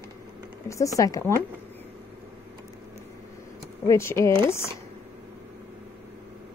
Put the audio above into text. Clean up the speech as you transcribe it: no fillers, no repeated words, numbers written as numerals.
There's the second one, which is